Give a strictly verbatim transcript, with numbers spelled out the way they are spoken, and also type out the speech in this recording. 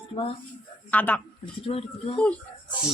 വാ. അതാ. എടുത്തിട്ട് വാ, എടുത്തിട്ട് വാ.